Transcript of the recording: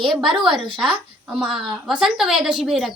ಬರುವ ವರ್ಷ ವಸಂತ ವೇದ ಶಿಬಿರಕ್ಕೆ.